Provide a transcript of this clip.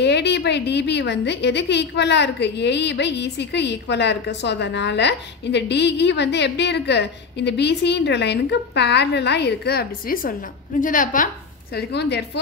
AD by DB வந்து எதுக்கு ஈக்குவலாக இருக்குது? ஏஇ பை இசிக்கு ஈக்குவலாக இருக்குது. ஸோ அதனால் இந்த டிஇ வந்து எப்படி இருக்குது? இந்த பிசின்ற லைனுக்கு பேரலாக இருக்குது அப்படி சொல்லி சொல்லலாம். புரிஞ்சதாப்பா? சொல்லிக்குவோம்.